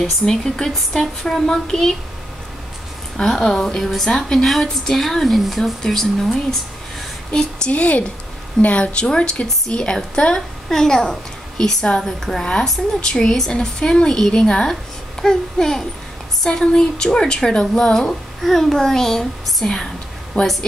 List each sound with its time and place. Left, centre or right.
0.2 s speech: centre
3.2 s speech: centre
7.7 s a woman's voice: left
9.0 s a woman's voice: centre
20.4 s a woman's voice: left